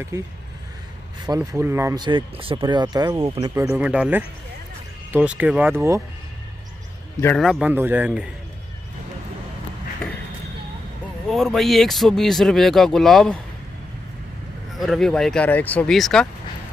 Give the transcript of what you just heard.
कि फल फूल नाम से एक स्प्रे आता है, वो अपने पेड़ों में डालें तो उसके बाद वो झड़ना बंद हो जाएंगे। और भाई 120 रुपये का गुलाब, रवि भाई कह रहा है 120 का।